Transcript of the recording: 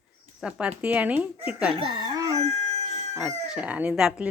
चपाती आणि चिकन. अच्छा, आणि दातली.